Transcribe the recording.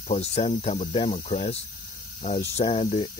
Percent of Democrats said.